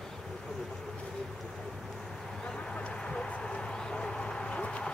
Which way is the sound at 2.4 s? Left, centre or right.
Centre.